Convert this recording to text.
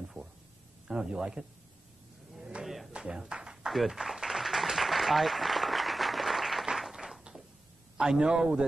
For? I don't know, do you like it? Yeah. Good. I know that.